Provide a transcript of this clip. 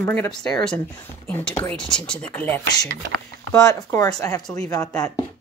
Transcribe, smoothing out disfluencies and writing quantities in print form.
Bring it upstairs and integrate it into the collection. But of course, I have to leave out that.